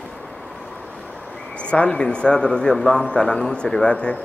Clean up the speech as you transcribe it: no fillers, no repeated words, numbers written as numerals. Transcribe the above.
सहल बिन सअद रज़ी अल्लाह तआला अन्हु से रिवायत है।